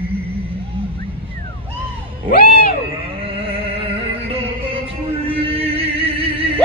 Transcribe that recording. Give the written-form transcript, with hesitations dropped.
Land of the free.